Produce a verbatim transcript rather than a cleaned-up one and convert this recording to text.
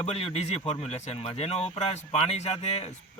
ડબલ્યુડીજી ફોર્મ્યુલેશનમાં, જેનો વપરાશ પાણી સાથે.